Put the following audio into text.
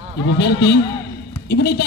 Ibu Felti, Ibu Nita.